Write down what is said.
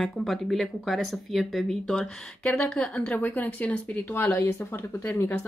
Compatibile cu care să fie pe viitor. Chiar dacă între voi conexiunea spirituală este foarte puternică, asta.